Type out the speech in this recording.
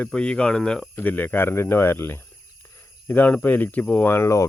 ഇപ്പോൾ ഈ കാണുന്ന ഇതില്ലേ, കറണ്ടിന്റെ വയറില്ലേ, ഇതാണിപ്പോൾ എലിക്ക് പോകാനുള്ള.